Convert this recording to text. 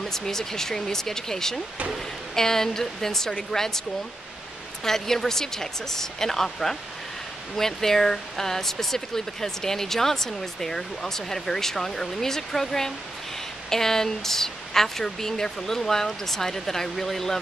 Music history and music education, and then started grad school at the University of Texas in opera. Went there specifically because Danny Johnson was there, who also had a very strong early music program. And after being there for a little while, decided that I really loved